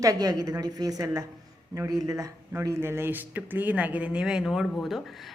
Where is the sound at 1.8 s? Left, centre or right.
Right.